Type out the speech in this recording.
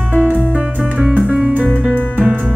(no speech)